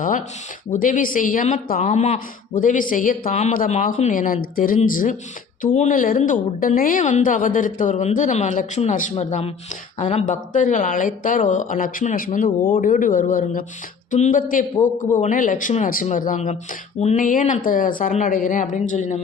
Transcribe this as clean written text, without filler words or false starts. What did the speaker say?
உதவி செய்யாமல் உதவி செய்ய தாமதமாகும் என தெரிஞ்சு தூணிலிருந்து உடனே வந்து அவதரித்தவர் வந்து நம்ம லக்ஷ்மி நரசிம்மர் தான். அதனால் பக்தர்கள் அழைத்தார் லக்ஷ்மி நரசிம்மர் வந்து ஓடி ஓடி வருவாருங்க. துன்பத்தை போக்குபவனே லக்ஷ்மி நரசிம்மர் தாங்க. உன்னையே நான் சரணடைகிறேன் அப்படின்னு சொல்லி நம்ம.